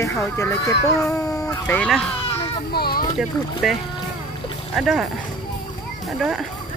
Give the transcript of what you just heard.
Hậu chỉ là chế bố bé nè, chế bố bé ở đó, ở đó.